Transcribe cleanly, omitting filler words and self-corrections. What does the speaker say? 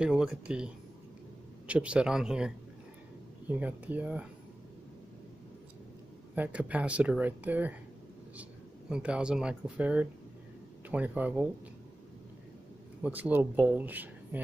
Take a look at the chipset on here. You got the that capacitor right there, 1000 microfarad, 25 volt. Looks a little bulged.